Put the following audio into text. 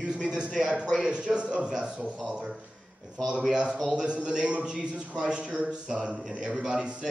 Use me this day, I pray, as just a vessel, Father. And Father, we ask all this in the name of Jesus Christ, your Son. And everybody say,